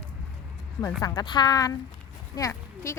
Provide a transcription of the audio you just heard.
เหมือนสังฆทาน เนี่ยที่